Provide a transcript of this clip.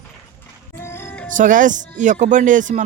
So guys, ఈ యొక్క బండి వేసి మనం.